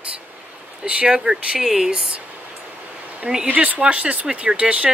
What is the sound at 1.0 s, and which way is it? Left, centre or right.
A woman's voice, centre.